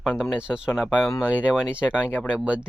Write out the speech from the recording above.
પણ તમને 600ના ભાવે મળી રહેવાની છે, કારણ કે આપણે બધી.